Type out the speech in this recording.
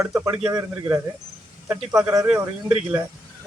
அடுத்த படுக்கையாகவே இருந்திருக்கிறாரு. தட்டி பார்க்குறாரு, அவர் எந்திரிக்கல.